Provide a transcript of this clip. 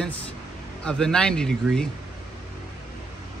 Of the 90 degree.